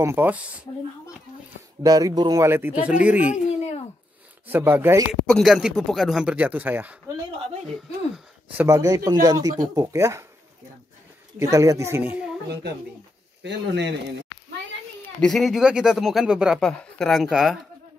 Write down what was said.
Kompos dari burung walet itu sendiri sebagai pengganti pupuk. Aduh, hampir jatuh saya. Sebagai pengganti pupuk ya. Kita lihat di sini. Di sini juga kita temukan beberapa kerangka.